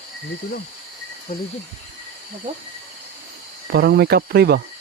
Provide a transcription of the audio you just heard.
Dito lang. Paligid. Ako? Parang may kapre ba?